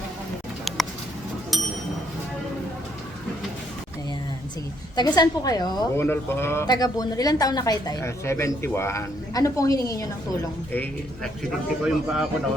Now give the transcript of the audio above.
Ayan, sige. Taga saan po kayo? Bunol po. Taga Bunol. Ilang taon na kayo, tay? 71. Ano pong hiningi nyo ng tulong? Eh, aksidente ko yung paa ko.